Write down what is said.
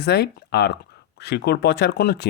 আর শিকড় পচার কোনো।